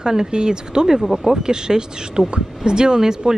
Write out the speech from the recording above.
Пасхальных яиц в тубе в упаковке 6 штук. Сделаны из